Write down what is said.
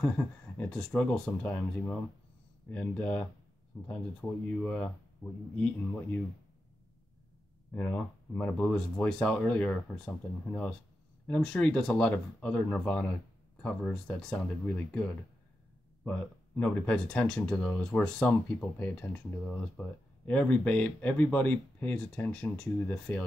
It's a struggle sometimes, you know, and sometimes it's what you eat and what you know, you might have blew his voice out earlier or something. Who knows? And I'm sure he does a lot of other Nirvana covers that sounded really good, but nobody pays attention to those, where some people pay attention to those, but everybody pays attention to the failure.